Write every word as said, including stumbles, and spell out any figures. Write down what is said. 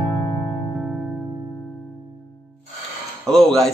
Hello guys.